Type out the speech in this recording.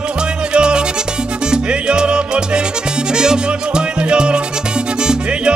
No lloro y lloro por ti, yo por no lloro y lloro.